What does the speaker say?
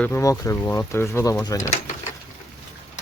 Jakby mokre było, no to już wiadomo, że nie.